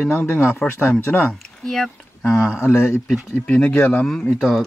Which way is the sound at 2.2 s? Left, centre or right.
Centre.